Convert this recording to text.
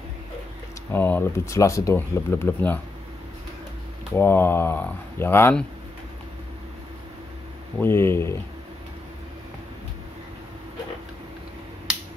Oh, lebih jelas itu leb-leb-lebnya. Wah, ya kan? Wih.